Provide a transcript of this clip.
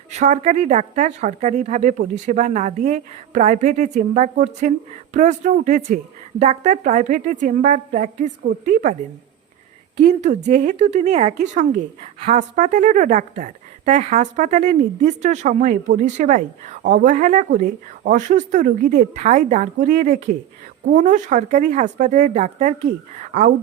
সরকারি ডাক্তার সরকারিভাবে পরিষেবা না দিয়ে প্রাইভেটে চেম্বার করছেন। প্রশ্ন উঠেছে, ডাক্তার প্রাইভেটে চেম্বার প্র্যাকটিস করতেই পারেন, কিন্তু যেহেতু তিনি একই সঙ্গে হাসপাতালেরও ডাক্তার, তাই হাসপাতালে নির্দিষ্ট সময়ে পরিষেবায় অবহেলা করে অসুস্থ রোগীদের ঠাঁই দাঁড় করিয়ে রেখে কোনো সরকারি হাসপাতালের ডাক্তার কি আউট।